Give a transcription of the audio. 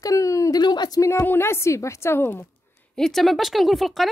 كندير لهم اثمنه مناسبة حتى هما، يعني الثمن باش كنقول في القناة.